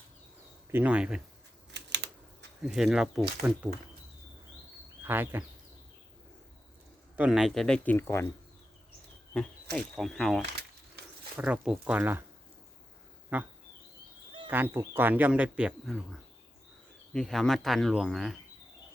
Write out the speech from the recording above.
พี่น้อยเพิ่น เห็นเราปลูกเพิ่นปลูก คล้ายกัน ต้นไหนจะได้กินก่อน นะใช่ของเฮาอ่ะ เพราะเราปลูกก่อนเรา เนาะ การปลูกก่อนย่อมได้เปรียบนะลูก นี่แถวมาตันหลวงนะ